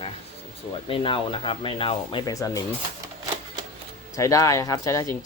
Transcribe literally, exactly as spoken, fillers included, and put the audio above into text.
นะสวยไม่เน่านะครับ ไม่เน่าไม่เป็นสนิม ใช้ได้นะครับ ใช้ได้จริง